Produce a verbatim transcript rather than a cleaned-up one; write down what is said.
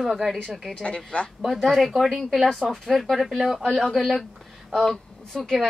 વગાડી શકે છે. અરે વાહ. બધા રેકોર્ડિંગ પેલા સોફ્ટવેર પર પેલા અલગ અલગ અ, શું કહેવાય.